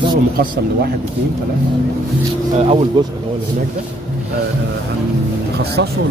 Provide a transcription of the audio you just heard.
هو مقسم لواحد، اثنين، ثلاثة. أول جزء اللي هو اللي هناك ده هنخصصه.